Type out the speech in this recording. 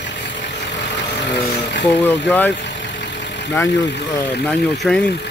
Four-wheel drive, manual training.